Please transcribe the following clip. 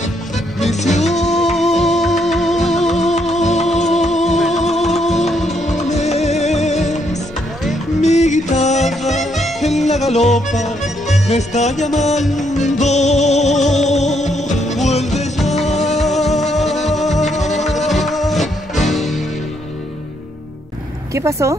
Misiones, mi guitarra en la galopa me está llamando. Vuelve ya. ¿Qué pasó?